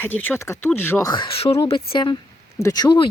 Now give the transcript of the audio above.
Дівчатка, тут жах. Що робиться? До чого?